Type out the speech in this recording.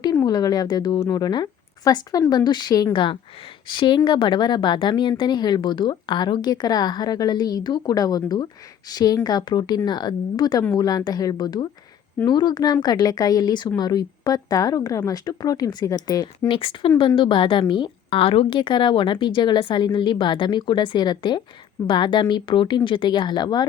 Protein ಮೂಲಗಳು ಯಾವ್ದ್ಯಾವುದು ನೋಡೋಣ. First one ಬಂದು ಶೇಂಗಾ. ಶೇಂಗಾ ಬಡವರ ಬಾದಾಮಿ ಅಂತಲೇ ಹೇಳ್ಬೋದು. ಆರೋಗ್ಯಕರ ಆಹಾರಗಳಲ್ಲಿ ಇದು ಕೂಡ ಒಂದು. ಶೇಂಗಾ ಪ್ರೋಟೀನ್ನ ಅದ್ಭುತ ಮೂಲ ಅಂತ ಹೇಳ್ಬೋದು. 100 ಗ್ರಾಂ ಕಡಲೆಕಾಯಿಯಲ್ಲಿ ಸುಮಾರು 26 ಗ್ರಾಮ್ ಅಷ್ಟು ಪ್ರೋಟೀನ್ ಸಿಗತ್ತೆ. ನೆಕ್ಸ್ಟ್ ಒನ್ ಬಂದು ಬಾದಾಮಿ. ಆರೋಗ್ಯಕರ ಒಣಬೀಜಗಳ ಸಾಲಿನಲ್ಲಿ ಬಾದಾಮಿ ಕೂಡ ಸೇರತ್ತೆ. ಬಾದಾಮಿ ಪ್ರೋಟೀನ್ ಜೊತೆಗೆ ಹಲವಾರು.